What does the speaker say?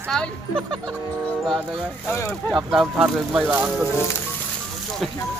បាទហ្នឹងហើយចាប់ដើមថតរឿងថ្មីបាទអរគុណ។